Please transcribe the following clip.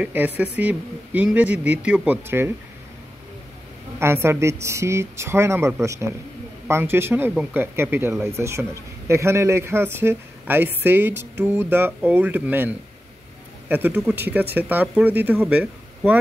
SSC ইংরেজি দ্বিতীয় পত্রের অ্যান্সার দিচ্ছি 6 নম্বর প্রশ্নের পাংচুয়েশন এবং ক্যাপিটালাইজেশনের। এখানে লেখা আছে I said to the old man, এতটুকু ঠিক আছে। তারপরে দিতে হবে হোয়াট।